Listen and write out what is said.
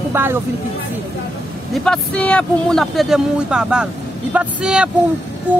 Pou bagay yo vin pi di. Li pa t siyen pou moun ap plede mouri pa bal. Li pa t siyen pou.